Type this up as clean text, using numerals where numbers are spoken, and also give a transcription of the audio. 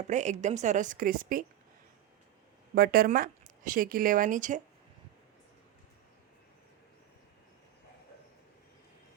આપણે એકદમ સરસ ક્રિસ્પી બટરમાં શેકી લેવાની છે.